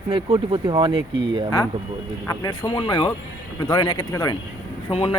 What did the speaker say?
আপনার কোটিপতি হওয়া নিয়ে কি মন্তব্য? আপনার সমন্বয়ক, আপনি ধরেন একের থেকে ধরেন সমন্বয়।